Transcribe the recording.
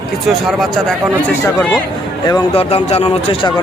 কিছু ষাঁড় বাচ্চা দেখানোর চেষ্টা করব এবং দরদাম জানানোর চেষ্টা করব।